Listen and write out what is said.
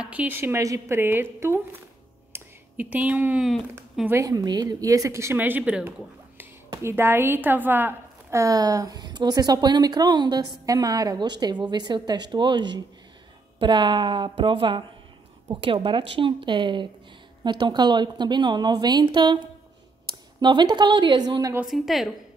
Aqui, shimeji preto. E tem um vermelho. E esse aqui, shimeji branco. E daí tava... Você só põe no micro-ondas. É mara, gostei. Vou ver se eu testo hoje pra provar. Porque, ó, baratinho. É, não é tão calórico também, não. 90 calorias um negócio inteiro.